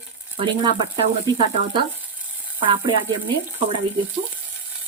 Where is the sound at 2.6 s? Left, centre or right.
Centre.